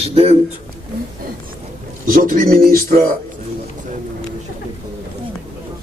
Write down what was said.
President, zotërinj ministra.